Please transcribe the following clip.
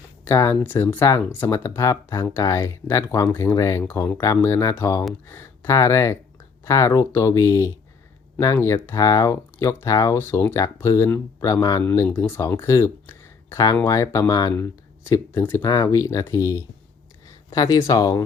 การเสริมสร้างสมรรถภาพทางกายด้านความแข็งแรงของกล้ามเนื้อหน้าท้อง ท่าแรก ท่ารูปตัววี นั่งเหยียดเท้า ยกเท้าสูงจากพื้นประมาณ 1-2 คืบ ค้างไว้ประมาณ 10-15 วินาที ท่าที่